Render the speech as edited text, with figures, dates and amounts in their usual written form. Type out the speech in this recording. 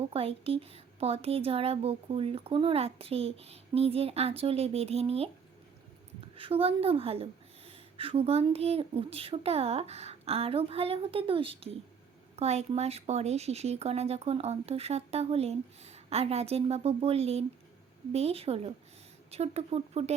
কয়েকটি পথে ঝরা বকুল কোনো রাত্রে নিজের আঁচলে বেঁধে নিয়ে। সুগন্ধ ভালো, সুগন্ধের উৎসটা আরও ভালো হতে দোষ কী? কয়েক মাস পরে শিশিরকণা যখন অন্তঃসত্ত্বা হলেন আর রাজেনবাবু বললেন, বেশ হলো, ছোট্ট ফুটফুটে।